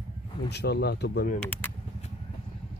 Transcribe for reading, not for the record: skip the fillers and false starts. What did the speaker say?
وان شاء الله هتبقى مية مية.